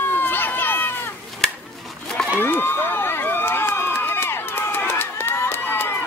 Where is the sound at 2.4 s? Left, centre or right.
Left.